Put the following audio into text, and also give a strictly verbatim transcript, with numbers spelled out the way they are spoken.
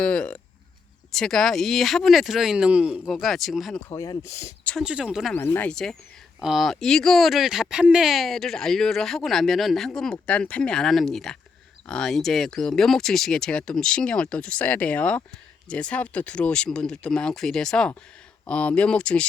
제가 이 화분에 들어있는 거가 지금 한 거의 한 천주 정도 남았나 이제. 어, 이거를 다 판매를 완료를 하고 나면은 황금목단 판매 안 합니다. 아, 이제 그 묘목 증식에 제가 좀 신경을 또 좀 써야 돼요. 이제 사업도 들어오신 분들도 많고 이래서 어, 묘목 증식.